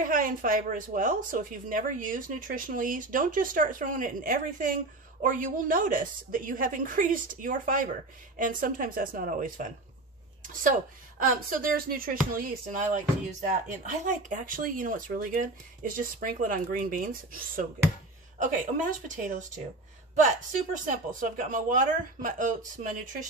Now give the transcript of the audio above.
High in fiber as well, so if you've never used nutritional yeast, don't just start throwing it in everything, or you will notice that you have increased your fiber, and sometimes that's not always fun. So there's nutritional yeast, and I like to use that. And I like, actually, you know what's really good is just sprinkle it on green beans. So good. Okay, oh, mashed potatoes too. But super simple. So I've got my water, my oats, my nutritional